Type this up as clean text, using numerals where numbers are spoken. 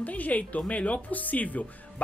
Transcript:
Não tem jeito, é o melhor possível.